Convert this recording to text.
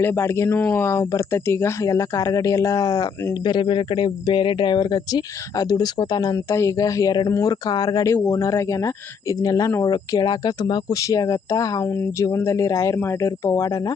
ಒಳ್ಳೆ ಬಾಡಿಗೆನೂ ಬರ್ತೈತಿ. ಈಗ ಎಲ್ಲ ಕಾರ್ ಗಾಡಿ ಎಲ್ಲ ಬೇರೆ ಬೇರೆ ಕಡೆ ಬೇರೆ ಡ್ರೈವರ್ಗೆ ಹಚ್ಚಿ ದುಡಿಸ್ಕೊತಾನಂತ. ಈಗ 2-3 ಕಾರ್ ಗಾಡಿ ಓನರ್ ಆಗ್ಯಾನ. ಇದನ್ನೆಲ್ಲ ಕೇಳಾಕ ತುಂಬ ಖುಷಿ ಆಗತ್ತ. ಅವನ ಜೀವನದಲ್ಲಿ ರಾಯರು ಮಾಡಿರೋ ಪವಾಡನ.